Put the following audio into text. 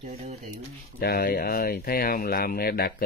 Trời ơi, thấy không, làm đặt.